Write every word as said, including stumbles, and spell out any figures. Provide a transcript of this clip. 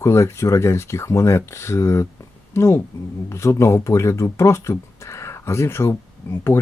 Колекцію радянських монет, ну, з одного погляду просто, а з іншого погляду.